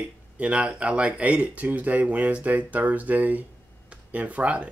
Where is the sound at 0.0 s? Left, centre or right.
Centre.